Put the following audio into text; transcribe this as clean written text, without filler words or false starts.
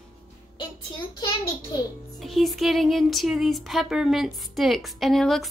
And two candy canes. He's getting into these peppermint sticks, and it looks